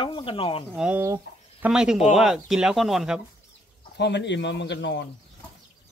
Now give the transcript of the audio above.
มันก็นอน อ๋อทำไมถึงบอกว่ากินแล้วก็นอนครับ พอมันอิ่มมันก็นอน